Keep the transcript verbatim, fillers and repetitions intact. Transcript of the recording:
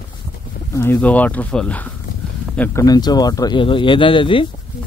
ఇదో water fall, ఎక్కడి నుంచో వాటర్ ఏదో ఏదైనా అది.